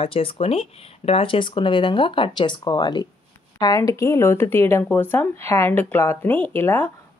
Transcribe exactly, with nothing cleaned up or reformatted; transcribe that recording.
చేసుకొని డ్రా చేసుకున్న విధంగా కట్ చేసుకోవాలి. హ్యాండ్కి లోతు తీయడం కోసం హ్యాండ్ క్లాత్ని ఇలా